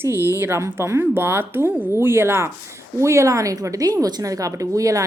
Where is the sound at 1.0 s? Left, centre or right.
Right.